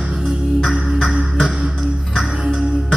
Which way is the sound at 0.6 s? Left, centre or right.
Centre.